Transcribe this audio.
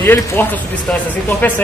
E ele porta substâncias entorpecentes.